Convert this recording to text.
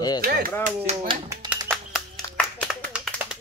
Eso. Bravo.